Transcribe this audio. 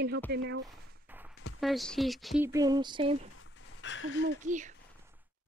Can help him out. Because he's keep being the same old monkey.